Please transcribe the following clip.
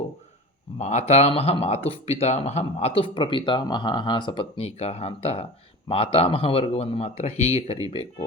ಮಾತಾಮಹ ಮಾತುಃ ಪಿತಾಮಹ ಮಾತುಃ ಪ್ರಪಿತಾಮಹ ಸಪತ್ನೀಕಾಃ ಅಂತ ಮಾತಾಮಹ ವರ್ಗವನ್ನು ಮಾತ್ರ ಹೀಗೆ ಕರಿಬೇಕು.